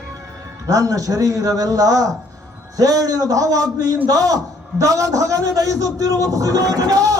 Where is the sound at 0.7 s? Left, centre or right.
Right.